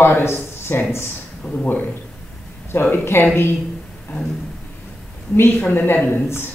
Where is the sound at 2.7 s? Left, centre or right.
Left.